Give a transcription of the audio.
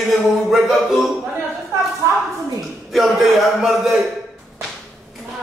When we break up, too? Donnell, just stop talking to me. You know what I'm telling you, happy Mother's Day.